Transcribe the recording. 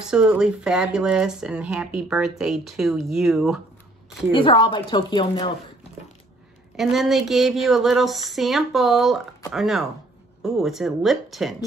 Absolutely fabulous and happy birthday to you. Cute. These are all by Tokyo Milk. And then they gave you a little sample, or no. Ooh, it's a lip tint.